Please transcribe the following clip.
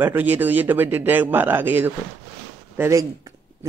बैठो। ये देखो, ये डायरेक्ट बाहर आ गई, ये देखो डायरेक्ट।